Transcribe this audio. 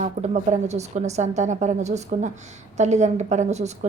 కుటుంబ పరంగా చూసుకున్న, సంతాన పరంగా చూసుకున్న, తల్లిదండ్రుల పరంగా చూసుకున్న.